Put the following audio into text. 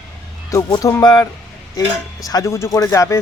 তো প্রথমবার এই সাজুগুজু করে যাবে।